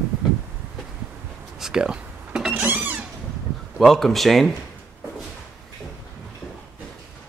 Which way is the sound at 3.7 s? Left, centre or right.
Centre.